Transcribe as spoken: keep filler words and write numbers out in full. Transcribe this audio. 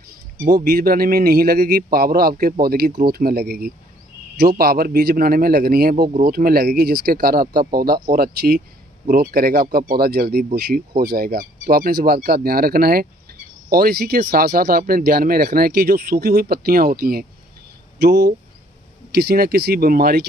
वो बीज बनाने में नहीं लगेगी, पावर आपके पौधे की ग्रोथ में लगेगी। जो पावर बीज बनाने में लगनी है वो ग्रोथ में लगेगी, जिसके कारण आपका पौधा और अच्छी ग्रोथ करेगा, आपका पौधा जल्दी बुशी हो जाएगा। तो आपने इस बात का ध्यान रखना है। और इसी के साथ साथ आपने ध्यान में रखना है कि जो सूखी हुई पत्तियां होती हैं, जो किसी न किसी बीमारी।